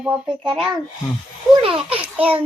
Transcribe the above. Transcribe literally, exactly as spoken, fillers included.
Poppy કરે. કોણ હે?